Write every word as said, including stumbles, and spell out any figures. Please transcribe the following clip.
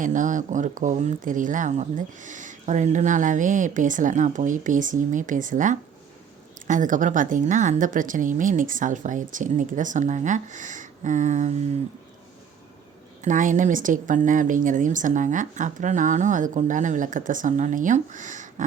என்ன ஒரு கோபம்னு தெரியல. அவங்க வந்து ஒரு ரெண்டு நாளாகவே பேசலை. நான் போய் பேசியுமே பேசலை. அதுக்கப்புறம் பார்த்திங்கன்னா அந்த பிரச்சனையுமே இன்றைக்கி சால்வ் ஆயிடுச்சு. இன்றைக்கி தான் சொன்னாங்க. நான் என்ன மிஸ்டேக் பண்ணேன் அப்படிங்கிறதையும் சொன்னாங்க. அப்புறம் நானும் அதுக்கு உண்டான விளக்கத்தை சொன்னோன்னையும்.